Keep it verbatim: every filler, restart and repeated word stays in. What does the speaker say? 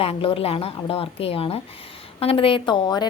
ബാംഗ്ലൂരിലാണ്, അവിടെ വർക്ക് ചെയ്യുകയാണ്. അങ്ങനെ ദേ തോരൻ.